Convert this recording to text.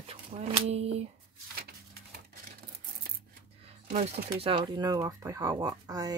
20. Most of these I already know off by heart what I